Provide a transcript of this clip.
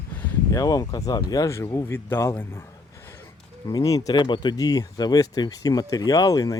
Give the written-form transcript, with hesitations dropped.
Я вам казав, я живу віддалено. Мені треба тоді завести всі матеріали на